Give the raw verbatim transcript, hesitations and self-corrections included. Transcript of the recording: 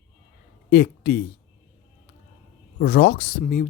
একটি। রক্স।